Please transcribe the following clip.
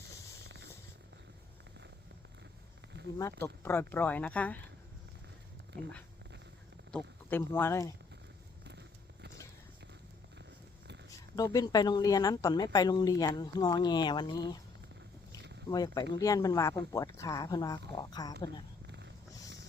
หิมะตกปรอยๆนะคะ เห็นปะ ตกเต็มหัวเลยนี่ โรบินไปโรงเรียนนั้นตอนไม่ไปโรงเรียนงอแงวันนี้ บ่อยากไปโรงเรียนเพิ่นว่าเพิ่นปวดขาเพิ่นว่าขอขาเพิ่นน่ะ